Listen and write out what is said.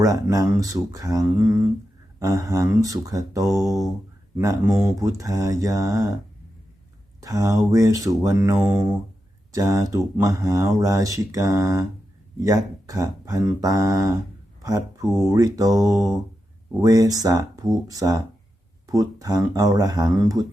Maraṇaṃ sukhaṃ ahaṃ sugato namo buddhāya. ท้าว Vessuvaṇṇo cātumahārājikā yakkhagandhā bhaddabhūrito vessabhussa buddhaṃ arahaṃ.